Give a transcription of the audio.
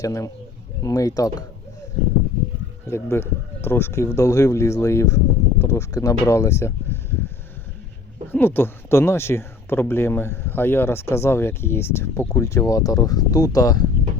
Ми і так якби трошки в долги влізли і трошки набралися. Ну, то наші проблеми, а я розказав, як є по культиватору. Тут.